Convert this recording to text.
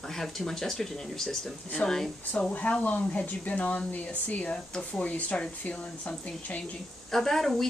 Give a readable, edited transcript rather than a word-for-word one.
Have too much estrogen in your system. So how long had you been on the ASEA before you started feeling something changing? About a week.